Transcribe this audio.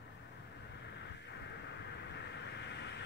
(no speech)